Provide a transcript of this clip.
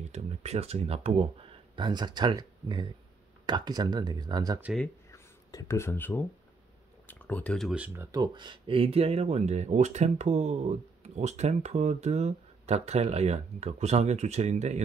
때문에 피삭성이 나쁘고 난삭 잘 깎이지 않는다는 얘기죠. 난삭제의 대표 선수로 되어지고 있습니다. 또 ADI라고 이제 오스템퍼드 닥타일 아이언, 그러니까 구상흑연 주철인데.